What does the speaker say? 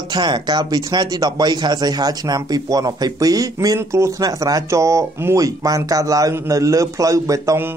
ថាកាលពីថ្ងៃទី13ខែសីហាឆ្នាំ2022មានគ្រោះថ្នាក់ចរាចរណ៍មួយបានកើតឡើងនៅលើផ្លូវបេតុង។